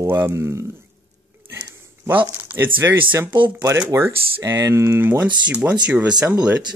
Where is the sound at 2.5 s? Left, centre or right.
Right.